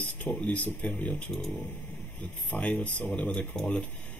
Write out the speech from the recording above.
Totally superior to the files or whatever they call it.